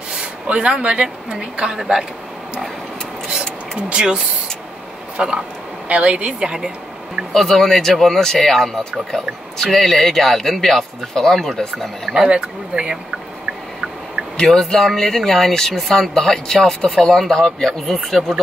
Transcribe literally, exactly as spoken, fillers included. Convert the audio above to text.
O yüzden böyle hani bir kahve belki. Juice falan. L A'deyiz ya hani. O zaman Ece, bana şeyi anlat bakalım. Şimdi L A'ye geldin. Bir haftadır falan buradasın hemen hemen. Evet, buradayım. Gözlemlerin, yani şimdi sen daha iki hafta falan daha ya uzun süre burada.